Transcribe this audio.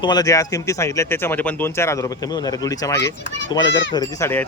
तुम्हाला जे आज किमती सांगितल्या त्याच्यामध्ये पण 2-4 हजार रुपये कमी होणार आहे जोडीच्या मागे. तुम्हाला जर खरेदीसाठी.